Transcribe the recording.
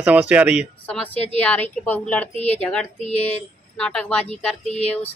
समस्या आ रही है? समस्या जी आ रही कि बहू लड़ती है, झगड़ती है, नाटकबाजी करती है। उस।